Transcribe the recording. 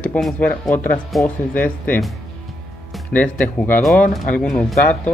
Aquí podemos ver otras poses de este jugador, algunos datos.